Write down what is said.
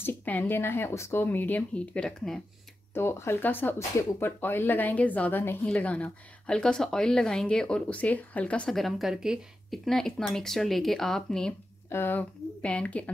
Stick pan लेना है, उसको मीडियम हीट पे रखना है। तो हल्का सा उसके ऊपर ऑयल लगाएंगे, ज़्यादा नहीं लगाना, हल्का सा ऑयल लगाएंगे और उसे हल्का सा गर्म करके इतना इतना मिक्सचर लेके आपने पैन के।